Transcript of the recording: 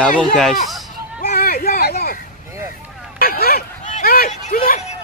Gabung guys.